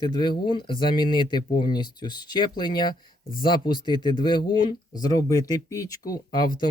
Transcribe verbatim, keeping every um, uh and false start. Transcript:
Двигун, замінити повністю зчеплення, запустити двигун, зробити пічку, авто.